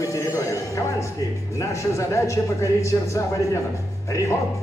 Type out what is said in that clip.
Территорию. Ковальский, наша задача покорить сердца аборигенов. Рико.